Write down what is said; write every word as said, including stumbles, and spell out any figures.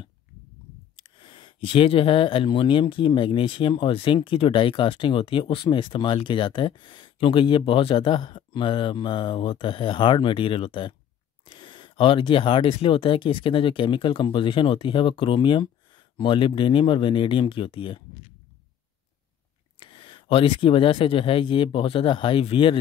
ये जो है एल्युमिनियम की, मैग्नीशियम और जिंक की जो डाई कास्टिंग होती है उसमें इस्तेमाल किया जाता है, क्योंकि ये बहुत ज़्यादा होता है, हार्ड मटेरियल होता है। और ये हार्ड इसलिए होता है कि इसके अंदर जो केमिकल कंपोजिशन होती है वो क्रोमियम, मोलिब्डेनियम और वेनेडियम की होती है, और इसकी वजह से जो है ये बहुत ज़्यादा हाई वियर।